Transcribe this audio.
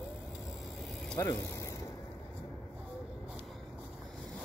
Baru.